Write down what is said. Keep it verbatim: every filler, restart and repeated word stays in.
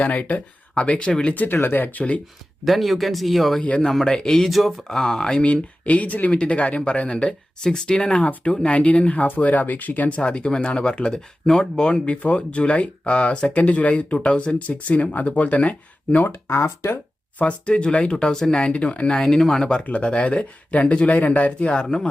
ചെയ്യാനായിട്ട് അപേക്ഷ വിളിച്ചിട്ടുള്ളത് actually. Then you can see over here, നമ്മുടെ age of, I mean, age ലിമിറ്റിന്റെ കാര്യം പറയുന്നുണ്ട്. Sixteen and half to nineteen and half വരെ അപേക്ഷിക്കാൻ സാധിക്കുമെന്നാണ് പറഞ്ഞിട്ടുള്ളത്. Not born before July second July two thousand സിക്സിനും അതുപോലെ തന്നെ not after first July two thousand nineteen നയനിനുമാണ് പറഞ്ഞിട്ടുള്ളത്. അതായത് രണ്ട് ജൂലൈ രണ്ടായിരത്തി ആറിനും.